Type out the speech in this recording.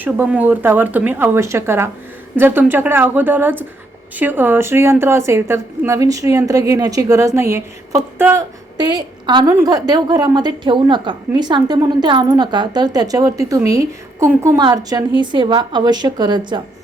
शुभ मुहूर्तावर तुम्ही अवश्य करा. जर तुमच्याकडे अगोदरच श्रीयंत्र असेल तर नवीन श्रीयंत्र घेण्याची गरज नाही आहे. फक्त ते आणून देवघरामध्ये ठेवू नका. मी सांगते म्हणून ते आणू नका, तर त्याच्यावरती तुम्ही कुंकुमार्चन ही सेवा अवश्य करत जा.